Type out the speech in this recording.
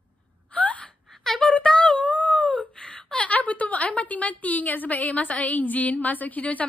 Hah? I baru tahu. I betul, I mati-mati ingat sebab masalah enjin. Masa kita macam.